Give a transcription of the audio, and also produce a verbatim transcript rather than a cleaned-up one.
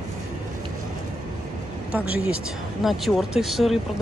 Также есть натертые сыры.